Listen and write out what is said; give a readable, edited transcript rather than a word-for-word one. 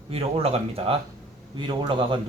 위로 올라갑니다. 위로 올라가가.